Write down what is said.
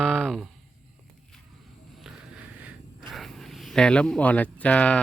ง แดดเริ่มอ่อนแล้วจ้า